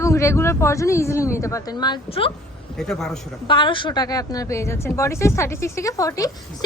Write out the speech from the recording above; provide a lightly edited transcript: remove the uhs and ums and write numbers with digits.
এবং রেগুলার পরার জন্য ইজিলি নিতে পারতেন। মাত্র এটা 1200 টাকা। 1200 টাকায় আপনারা পেয়ে যাচ্ছেন। বডি সাইজ 36 থেকে 46।